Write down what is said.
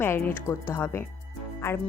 Marinate করতে হবে। আর